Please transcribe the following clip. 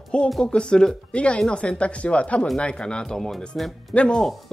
報告する以外の選択肢は多分ないかなと思うんですね。でも、